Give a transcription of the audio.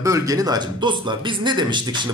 Bölgenin hacmi. Dostlar biz ne demiştik şimdi?